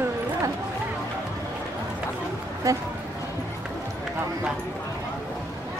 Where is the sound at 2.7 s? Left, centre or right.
Right.